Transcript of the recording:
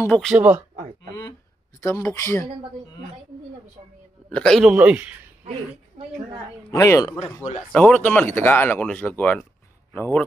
Tambok siya ba? Ay, Tambok siya. Kailan ba ito? Hindi na ba siya umiinom? Nakainom na oy. Ay, ngayon ba? Ngayon. Ngayon, Murag wala. Nahurot naman gitagaan ako na sila kuan. Nahurot.